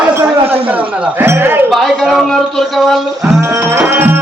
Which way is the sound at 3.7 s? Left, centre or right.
Right.